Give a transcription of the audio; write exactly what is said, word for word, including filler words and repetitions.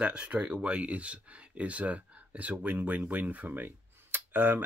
That straight away is is a is a win-win-win for me. Um,